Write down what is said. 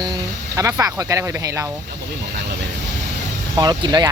ง เอามาฝากข่อยก็ได้ ข่อยไปให้เรา แล้วผมมีหมองนั่งเราไปเนี่ย ของเรากินแล้วย